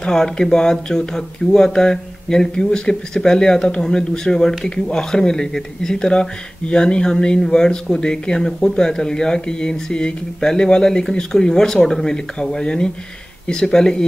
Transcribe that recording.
था आर के बाद जो था क्यू आता है, यानी क्यू इसके इससे पहले आता तो हमने दूसरे वर्ड के क्यू आखिर में ले गए थे। इसी तरह यानी हमने इन वर्ड्स को देख के हमें खुद पता चल गया कि ये इनसे एक ही पहले वाला, लेकिन इसको रिवर्स ऑर्डर में लिखा हुआ है, यानी इससे पहले।